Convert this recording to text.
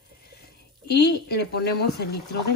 Y le ponemos el litro de